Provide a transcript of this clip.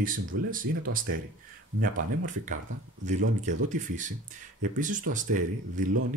Οι συμβουλές είναι το αστέρι. Μια πανέμορφη κάρτα, δηλώνει και εδώ τη φύση. Επίσης το αστέρι δηλώνει